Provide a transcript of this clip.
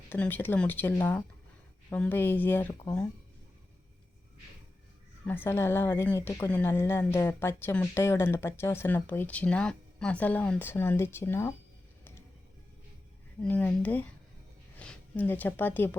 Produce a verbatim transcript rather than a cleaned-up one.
பத்து நிமிஷத்தில் முடிச்சிடலாம். ரொம்ப ஈஸியாக இருக்கும். மசாலாலாம் வதங்கிட்டு கொஞ்சம் நல்லா அந்த பச்சை முட்டையோட அந்த பச்சை வாசனை போயிடுச்சுன்னா, மசாலா வந்து வந்துச்சுன்னா நீங்கள் வந்து இந்த சப்பாத்தியை.